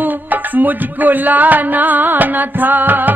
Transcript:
मुझको लाना न था।